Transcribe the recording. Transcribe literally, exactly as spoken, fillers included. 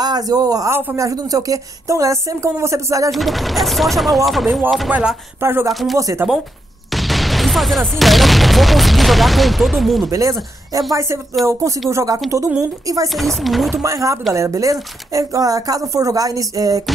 Base, ou Alfa, me ajuda, não sei o que. Então, galera, sempre que você precisar de ajuda, é só chamar o Alfa bem, o Alfa vai lá pra jogar com você, tá bom? E fazendo assim, galera, eu vou conseguir jogar com todo mundo, beleza? É, vai ser, eu consigo jogar com todo mundo e vai ser isso muito mais rápido, galera, beleza? É, caso eu for jogar, é,